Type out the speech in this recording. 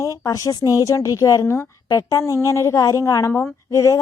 വർഷ സ്നേഹിച്ചുകൊണ്ടിരിക്കുമായിരുന്നു. പെട്ടെന്ന് ഇങ്ങനൊരു കാര്യം കാണുമ്പം വിവേക്.